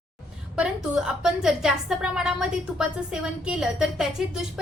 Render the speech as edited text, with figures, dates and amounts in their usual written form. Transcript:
परंतु आपण जर जास्त प्रमाणामध्ये तुपाचं सेवन केलं तर त्याचे